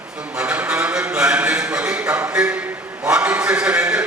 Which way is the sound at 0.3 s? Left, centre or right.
Centre.